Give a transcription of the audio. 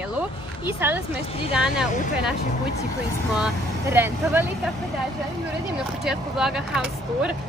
I sada smo još 3 dana u toj našoj kući koju smo rentovali, tako da želim da uradim na početku vloga house tour.